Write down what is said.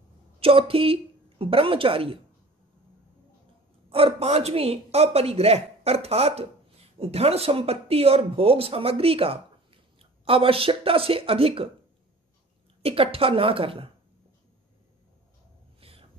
चौथी ब्रह्मचर्य और पांचवी अपरिग्रह, अर्थात धन संपत्ति और भोग सामग्री का आवश्यकता से अधिक इकट्ठा ना करना।